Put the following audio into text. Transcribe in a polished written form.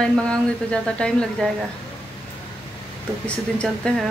मंगाऊंगी तो ज़्यादा टाइम लग जाएगा, तो किसी दिन चलते हैं।